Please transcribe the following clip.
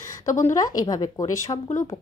তো বন্ধুরা, এভাবে করে সবগুলো